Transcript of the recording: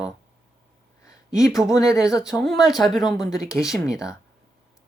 이 부분에 대해서 정말 자비로운 분들이 계십니다.